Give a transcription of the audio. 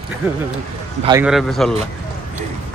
ଭାଇଙ୍କର ଏବେ ସରିଲା।